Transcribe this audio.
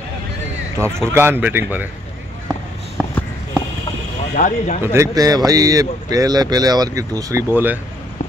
तो अब फुरकान बैटिंग पर है, तो देखते हैं भाई ये पहले ओवर की दूसरी बॉल है।